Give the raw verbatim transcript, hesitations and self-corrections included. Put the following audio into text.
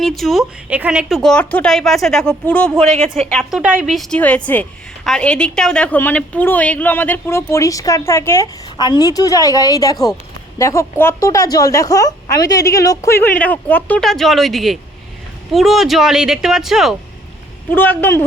নিচু, এখানে একটু গর্ত টাইপ আছে, দেখো পুরো ভরে গেছে, এতটাই বৃষ্টি হয়েছে। আর এদিকটাও দেখো, মানে পুরো এগুলো আমাদের পুরো পরিষ্কার থাকে আর নিচু জায়গা। এই দেখো, দেখো কতটা জল, দেখো আমি তো এদিকে লক্ষ্যই করিনি, দেখো কতটা জল ওইদিকে, পুরো জল, এই দেখতে পাচ্ছ পুরো একদম।